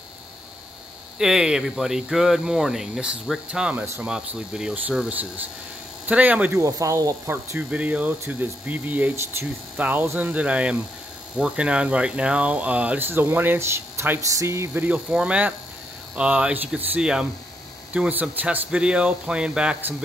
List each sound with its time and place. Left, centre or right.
1.1 s speech: centre
6.0 s speech: centre
6.5 s speech: right
7.2 s speech: centre; by 14.7 s right
14.7 s speech: centre